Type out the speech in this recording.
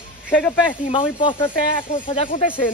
Chega pertinho, mas o importante é fazer acontecer, né?